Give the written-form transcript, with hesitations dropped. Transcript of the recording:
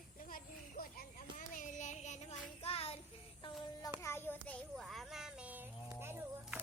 นภัสกดอันอาม่าแม่แล้วนภัสก็เอารองเท้าโยนใส่หัวอาม่าแม่และหนู